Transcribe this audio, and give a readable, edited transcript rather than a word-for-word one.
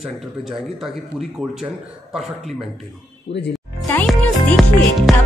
Centre पे जाएंगी ताकि पूरी cold chain perfectly maintain हो। पूरे टाइम न्यूज देखिए।